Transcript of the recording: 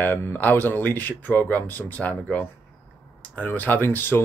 I was on a leadership program some time ago, and I was having